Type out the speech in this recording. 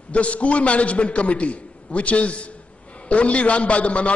The school management committee, which is only run by the